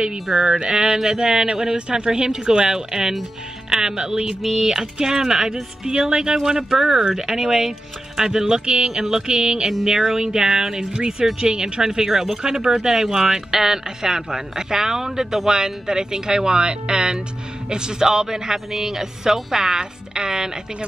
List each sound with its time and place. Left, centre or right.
0.6 s speech: right
4.4 s speech: centre; by 8.8 s right
8.8 s speech: centre
9.3 s speech: right
9.7 s speech: centre
10.8 s speech: right